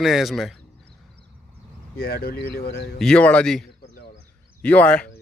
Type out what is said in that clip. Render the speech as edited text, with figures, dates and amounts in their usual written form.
है इसमें? ये हाइड्रोलिक लीवर है। ये वाला जी, ये वाला।